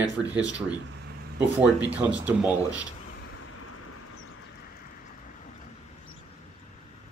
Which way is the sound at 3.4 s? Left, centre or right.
Left.